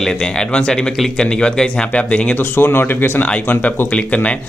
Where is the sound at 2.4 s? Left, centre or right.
Left.